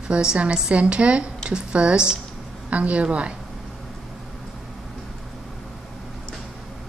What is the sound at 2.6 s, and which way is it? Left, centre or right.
Speech, right.